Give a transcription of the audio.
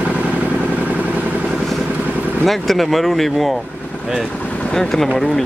ꯅꯪꯇꯅ ꯃꯔꯨꯅꯤ ꯏꯕꯨꯡꯉꯣ꯫ ꯅꯪꯇꯅ ꯃꯔꯨꯅꯤ꯫